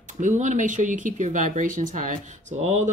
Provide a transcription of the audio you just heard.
But we want to make sure you keep your vibrations high. So all